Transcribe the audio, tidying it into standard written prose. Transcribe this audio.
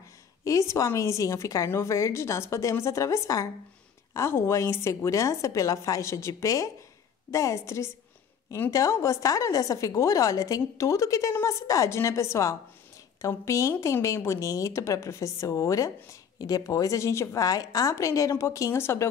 E se o homenzinho ficar no verde, nós podemos atravessar a rua em segurança pela faixa de pedestres. Então, gostaram dessa figura? Olha, tem tudo que tem numa cidade, né, pessoal? Então, pintem bem bonito para a professora e depois a gente vai aprender um pouquinho sobre